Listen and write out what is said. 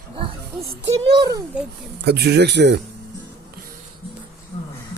İstemiyorum dedim. Ha, düşeceksin.